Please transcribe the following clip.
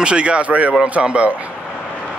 Me show you guys right here what I'm talking about.